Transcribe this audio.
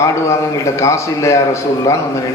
ஆடு வாங்க எங்கள்கிட்ட காசு இல்லை யார் ரசூல்லான்னு வந்து.